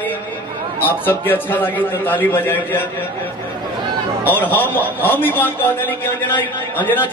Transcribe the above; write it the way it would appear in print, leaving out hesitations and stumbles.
आप सबके अच्छा लगी तो ताली बजाए जा। और हम ही बात कहते कि अंजना।